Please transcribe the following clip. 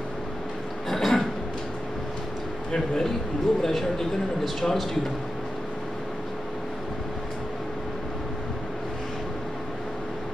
At very low pressure taken in a discharge tube.